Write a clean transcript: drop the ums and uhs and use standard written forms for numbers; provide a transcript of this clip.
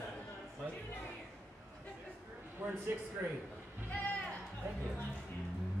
Mike? We're in sixth grade. Yeah! Thank you.